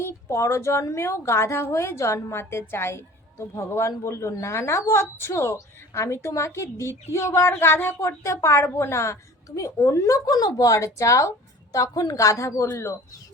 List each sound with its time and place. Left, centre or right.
0.0 s a woman's voice: left